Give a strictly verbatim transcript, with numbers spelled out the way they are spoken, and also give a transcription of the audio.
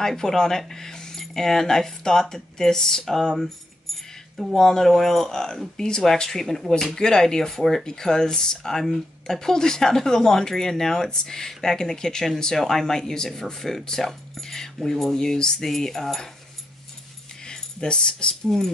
I put on it. And I thought that this, um, the walnut oil uh, beeswax treatment was a good idea for it because I'm I pulled it out of the laundry and now it's back in the kitchen, so I might use it for food. So we will use the uh, this spoon.